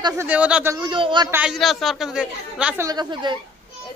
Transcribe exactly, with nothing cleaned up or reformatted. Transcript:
কাছে দে, ওরা ওই যে ওর টাইজরা আছে, ওর কাছে দে, রাসেলের কাছে দে।